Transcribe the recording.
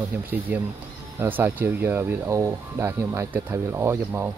ខ្ញុំព្យាយាមស្រាវជ្រាវយកវីដេអូដែលខ្ញុំអាចគិតថាវាល្អយកមក។